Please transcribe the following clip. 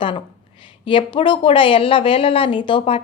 తను ఎప్పుడూ కూడా ఎల్లవేళలా నీతో పాటు.